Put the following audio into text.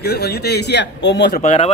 Yo te decía, oh monstruo, para grabar.